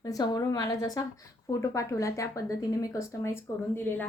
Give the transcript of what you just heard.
पण समोरून मला जसा फोटो पाठवला त्या पद्धतीने मी कस्टमाइज करून दिलेला.